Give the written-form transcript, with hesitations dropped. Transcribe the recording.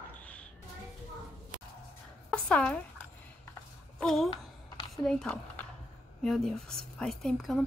Passar o fio dental. Meu Deus, faz tempo que eu não